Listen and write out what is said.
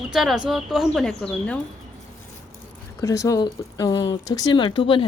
모자라서 또 한 번 했거든요. 그래서 적심을 두 번.